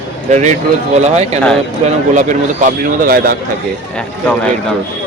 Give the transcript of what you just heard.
এটা red rose বলা হয় কেন? পুরোনো গোলাপের মতো, পাপড়ির মতো গায়ে দাগ থাকে। একদম একদম।